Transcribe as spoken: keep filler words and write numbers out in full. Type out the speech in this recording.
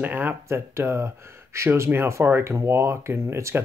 An app that uh, shows me how far I can walk, and it's got